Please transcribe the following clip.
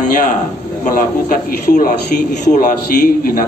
Melakukan isolasi-isolasi.